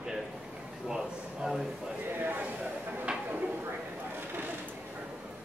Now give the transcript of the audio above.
Yeah, it was.